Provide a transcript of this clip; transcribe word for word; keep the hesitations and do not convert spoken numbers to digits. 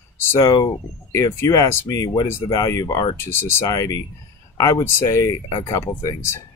So if you ask me what is the value of art to society, I would say a couple things.